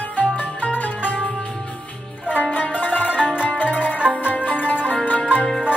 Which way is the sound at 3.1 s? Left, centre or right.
Right.